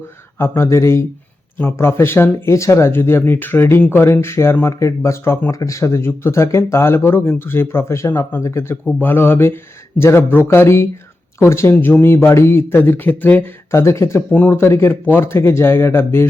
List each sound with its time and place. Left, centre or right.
0.3 s speech: left
11.7 s speech: left
14.3 s speech: centre
14.6 s speech: left